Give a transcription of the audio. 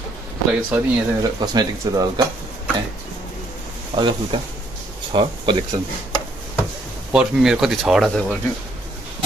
सरी, यहाँ चाहिँ मेरो कस्मेटिक्सहरू हल्का हल्का फुल्का छ कलेक्सन। पर्फ्युम मेरो कति छवटा छ पर्फ्युम।